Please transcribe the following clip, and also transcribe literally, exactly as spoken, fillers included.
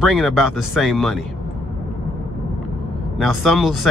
Bringing about the same money. Now, some will say,